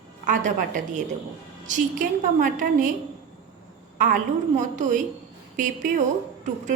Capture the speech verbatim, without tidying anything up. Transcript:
আদা বাটা দিয়ে দেব। চিকেন বা মাটনে আলুর মতোই পেঁপেও টুকরো।